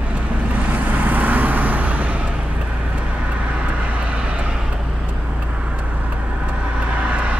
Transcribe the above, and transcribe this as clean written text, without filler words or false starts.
(no speech)